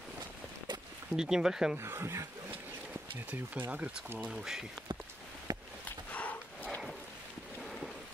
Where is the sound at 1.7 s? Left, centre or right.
Right.